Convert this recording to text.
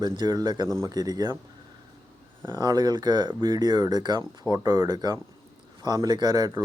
ബെഞ്ചുകളിലൊക്കെ നമുക്കിരിക്കാം. ആളുകൾക്ക് വീഡിയോ എടുക്കാം, ഫോട്ടോ എടുക്കാം. ഫാമിലിക്കാരായിട്ടുള്ള.